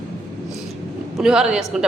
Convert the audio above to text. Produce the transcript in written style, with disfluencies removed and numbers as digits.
పులిహోర చేసుకుంటే.